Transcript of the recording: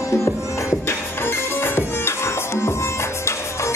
(no speech)